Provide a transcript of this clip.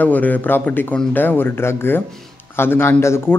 ஒரு ப்ராப்பர்ட்டி கொண்ட ஒரு ட்ரக்கு அது. அண்ட் அது கூட.